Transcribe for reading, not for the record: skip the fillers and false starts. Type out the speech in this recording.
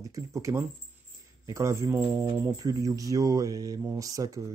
Que du Pokémon. Et quand elle a vu mon pull Yu-Gi-Oh! Et mon sac